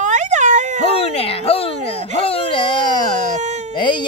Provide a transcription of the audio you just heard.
Hư nè, hư nè, hư nè. Để.